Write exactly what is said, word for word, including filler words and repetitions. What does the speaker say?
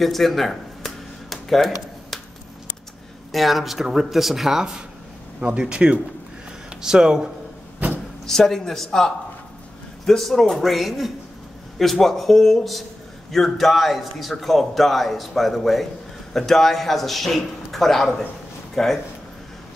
Fits in there, okay? And I'm just gonna rip this in half, and I'll do two. So, setting this up, this little ring is what holds your dies. These are called dies, by the way. A die has a shape cut out of it, okay?